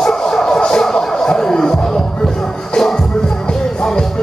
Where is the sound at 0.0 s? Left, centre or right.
Centre.